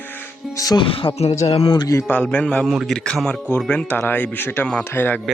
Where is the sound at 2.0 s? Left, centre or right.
Left.